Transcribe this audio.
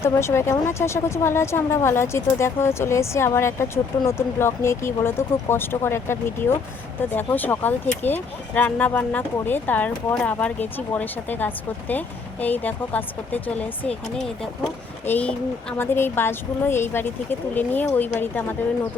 তোমরা সবাই কেমন আছো? আশা করছি ভালো আছো, আমরা ভালো আছি। তো দেখো চলে এসেছি আবার একটা ছোট্ট নতুন ব্লগ নিয়ে। কি বলো তো, খুব কষ্টকর একটা ভিডিও। তো দেখো সকাল থেকে রান্না বান্না করে তারপর আবার গেছি বরের সাথে কাজ করতে। এই দেখো কাজ করতে চলে এসেছি এখানে। এই দেখো এই আমাদের এই বাঁশগুলো এই বাড়ি থেকে তুলে নিয়ে ওই বাড়িতে আমাদের ওই নতুন।